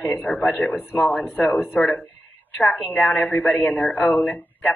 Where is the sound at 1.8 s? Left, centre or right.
Left.